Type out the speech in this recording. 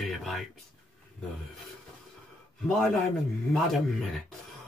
Babes. No. My name is Madam Minute.